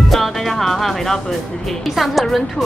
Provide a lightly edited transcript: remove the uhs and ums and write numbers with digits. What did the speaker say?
Hello，大家好，欢迎回到福尔斯汀。上次的 room tour。